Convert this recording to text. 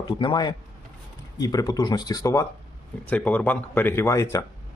Тут немає. І при потужності 100 Вт цей павербанк перегрівається.